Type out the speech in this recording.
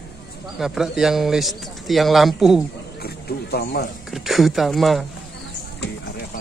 Nabrak tiang lampu. Gerdu utama. Gerdu utama. Di area.